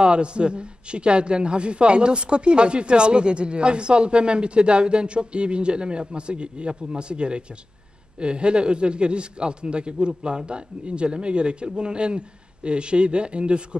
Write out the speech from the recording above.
Ağrısı şikayetlerini hafife alıp Endoskopiyle tespit ediliyor. Hafife alıp hemen bir tedaviden çok iyi bir inceleme yapılması gerekir. Hele özellikle risk altındaki gruplarda inceleme gerekir. Bunun en şeyi de endoskopi.